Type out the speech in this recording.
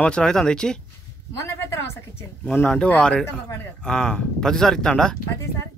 సంవత్సరం అయితే అంత ఇచ్చి మొన్న పెద్ద ఇచ్చింది. మొన్న అంటే ప్రతిసారి ఇస్తాడా? ప్రతిసారి.